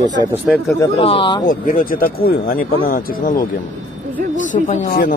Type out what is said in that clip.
Это стоит как образец. Вот, берете такую, они по нанотехнологиям. Все поняла.